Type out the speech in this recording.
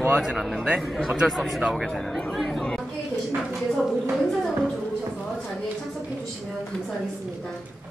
좋아하진 않는데 어쩔 수 없이 나오게 되는. 밖에 계신 분들께서 모두 행사장으로 들어오셔서 자리에 착석해 주시면 감사하겠습니다.